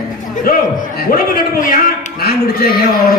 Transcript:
யோ, உடம்பு கெட்டு போவியா? நான் குடிச்சா ஏன் உடம்பு?